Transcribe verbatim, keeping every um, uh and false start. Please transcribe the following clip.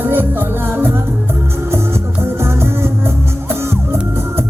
เรียกสอนรามนะครับ ตบมือตามได้นะครับ